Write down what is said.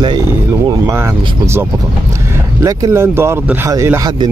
تلاقي الأمور معاه مش متظبطه. لكن اللي عنده أرض إلى حد.